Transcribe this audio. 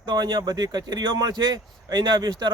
તો અહીંયા બધી કચેરીઓ મળશે. અહીંના વિસ્તાર.